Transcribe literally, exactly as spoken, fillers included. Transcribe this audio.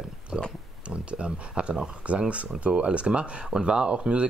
So. Und ähm, habe dann auch Gesangs- und so alles gemacht und war auch Music.